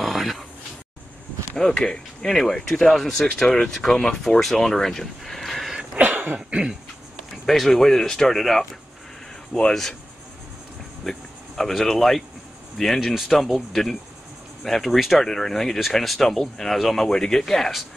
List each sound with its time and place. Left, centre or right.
0.0 s a sound: centre
1.6 s speech: centre
3.4 s speech: centre
5.8 s cough: right
6.5 s speech: centre
7.4 s speech: centre
9.7 s speech: centre
11.1 s speech: centre